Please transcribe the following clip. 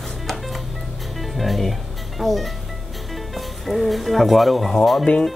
Aí. Aí. Agora o Robin.